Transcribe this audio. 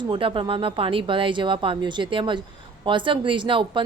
મોટા પ્રમાણમાં પાણી ભરાઈ જવા પામ્યું છે. તેમજ ઓરસંગ બ્રિજના ઉપર.